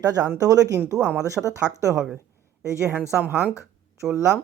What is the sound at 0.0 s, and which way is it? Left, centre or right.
Speech, right.